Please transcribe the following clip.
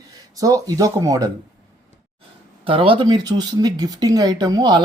So ఇదొక model. తర్వాత మీరు చూస్తుంది గిఫ్టింగ్ ఐటము.